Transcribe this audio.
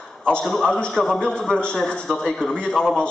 Als Anouchka van Miltenburg zegt dat economie het allemaal